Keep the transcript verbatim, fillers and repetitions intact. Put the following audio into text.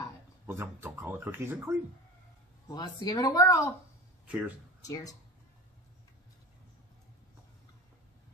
Well, then don't call it cookies and cream. Well, let's give it a whirl. Cheers. Cheers.